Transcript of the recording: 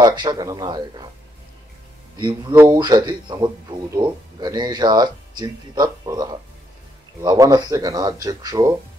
గణనాయక దివ్యౌషధి సముద్భూతో గణేశాశ్చింతితప్రదః లవణస్య గణాధ్యక్షో.